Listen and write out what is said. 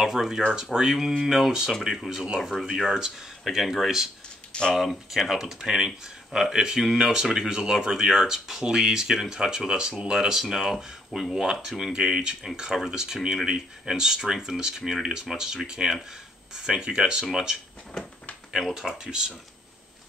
Lover of the arts, or you know somebody who's a lover of the arts. Again, Grace can't help with the painting. If you know somebody who's a lover of the arts, please get in touch with us. Let us know. We want to engage and cover this community and strengthen this community as much as we can. Thank you guys so much, and we'll talk to you soon.